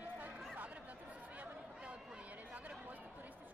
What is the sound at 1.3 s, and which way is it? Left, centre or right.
Chatter, right.